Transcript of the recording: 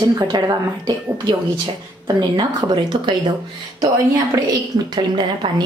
ઘટાડવા માટે ઉપયોગી છે. તમને ન ખબર હોય તો કહી દઉં. તો અહીંયા આપણે એક મીઠા લીમડાના પાનની